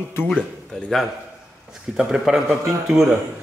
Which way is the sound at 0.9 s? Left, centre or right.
Centre.